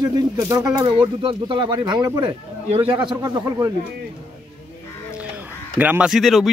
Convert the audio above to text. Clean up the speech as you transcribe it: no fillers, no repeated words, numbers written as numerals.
যদি দরকার লাগবে, ওর দুতলা বাড়ি ভাঙলে পরে এরও জায়গা সরকার দখল করে নেবে। গ্রামবাসীদের অভিযোগ।